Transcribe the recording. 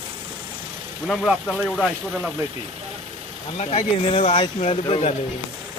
कुणामुळे आपल्याला एवढं ऐश्वर लाभलंय ते? मला काय घेणे, आयुष मिळाले बस झाले.